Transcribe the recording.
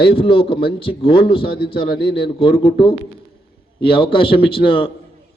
లైఫ్లో ఒక మంచి గోల్ను సాధించాలని నేను కోరుకుంటూ ఈ అవకాశం ఇచ్చిన.